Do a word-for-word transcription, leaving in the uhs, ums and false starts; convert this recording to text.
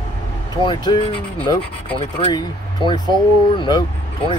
twenty-two, nope. twenty-three, twenty-four, nope.